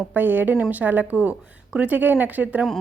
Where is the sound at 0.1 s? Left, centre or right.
Right.